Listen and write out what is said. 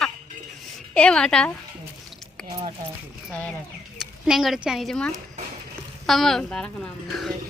ఏ మాట? ఏమాట? నేను కూడా వచ్చాను నిజమా అమ్మ.